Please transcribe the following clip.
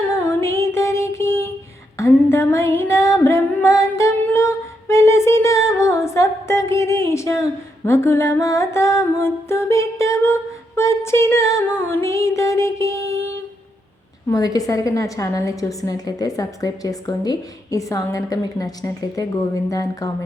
నీదరికి. అందమైన బ్రహ్మాండంలో వెలసినావో సప్తగిరీశ, వకుళమాత ముద్దు బిడ్డవు వచ్చినాము నీదరికి. మొదటిసారిగా నా ఛానల్ని చూస్తున్నట్లయితే సబ్స్క్రైబ్ చేసుకోండి. ఈ సాంగ్ కనుక మీకు నచ్చినట్లయితే గోవిందా అని కామెంట్.